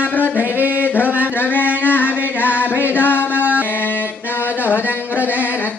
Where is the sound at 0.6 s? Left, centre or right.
Right.